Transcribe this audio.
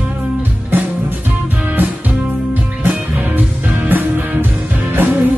(no speech)